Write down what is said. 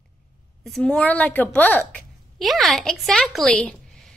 It's more like a book. Yeah, exactly.